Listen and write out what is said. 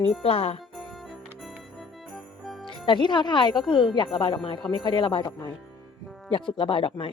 นี้ปลา แต่ที่ท้าทายก็คืออยากระบายดอกไม้เพราะไม่ค่อยได้ระบายดอกไม้ อยากฝึกระบายดอกไม้